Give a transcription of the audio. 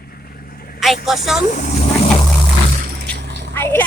Air kosong. Air.